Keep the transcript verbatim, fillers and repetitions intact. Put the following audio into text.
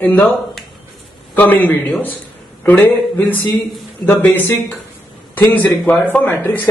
in the coming videos. Today we'll see the basic things required for matrix.